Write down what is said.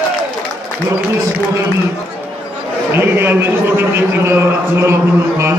Donc, iri si ko kandi, ay ga gay ne, iri ko kandi kala alsilama kulu.